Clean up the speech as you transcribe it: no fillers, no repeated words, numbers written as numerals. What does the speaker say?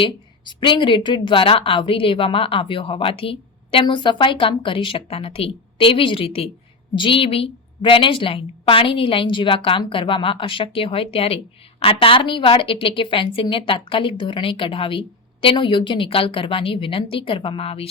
Spring retreat દ્વારા આવરી લેવામાં આવ્યો હોવાથી તેમનું સફાઈ કામ કરી શકતા નથી. તેવી જ રીતે GEB, drainage line, પાણીની લાઇન જેવા કામ કરવામાં અશક્ય હોય ત્યારે આ તારની વાડ એટલે કે ફેન્સિંગને તાત્કાલિક ધોરણે કઢાવી તેનો યોગ્ય નિકાલ કરવાની વિનંતી કરવામાં આવી.